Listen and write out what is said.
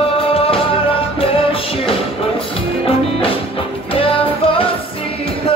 I bless you. Never see the